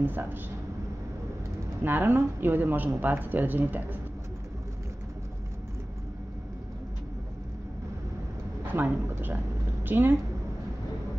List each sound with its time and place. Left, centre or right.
0.0 s speech: right
1.8 s speech: right
8.7 s a woman's voice: right